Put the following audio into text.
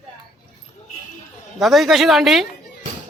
दादा, ही कशी दांडी?